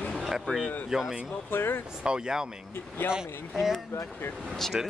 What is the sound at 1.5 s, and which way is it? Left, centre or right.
Speech, left.